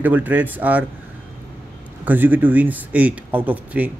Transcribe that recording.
Trades are consecutive wins 8 out of 3.